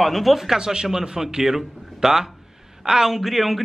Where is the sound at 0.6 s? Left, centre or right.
Right.